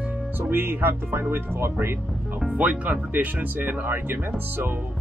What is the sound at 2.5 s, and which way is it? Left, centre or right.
Speech, right.